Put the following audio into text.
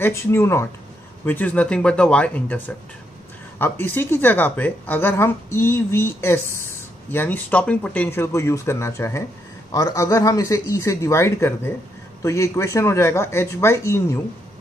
H nu naught, which is nothing but the y intercept. अब इसी की जगह पे अगर हम EVS यानी स्टॉपिंग पोटेंशियल को यूज करना चाहें और अगर हम इसे E से डिवाइड कर दें तो ये इक्वेशन हो जाएगा H by E nu।